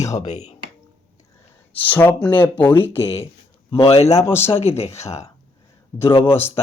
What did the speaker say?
হবে? স্বপ্নে পরীকে ময়লা পোশাকে দেখা, দুরবস্থা।